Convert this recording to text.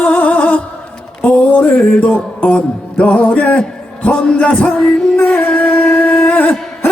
오늘도 언덕에 혼자 서 있네.